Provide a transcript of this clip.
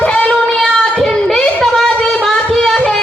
झेलून या खिंडीत बाजी बाकी आहे.